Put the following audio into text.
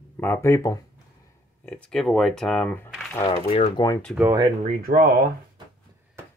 My people, it's giveaway time. We are going to go ahead and redraw.